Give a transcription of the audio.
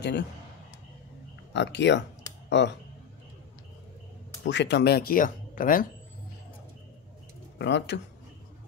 Entendeu? Aqui, ó. Ó. Puxa também aqui, ó. Tá vendo? Pronto.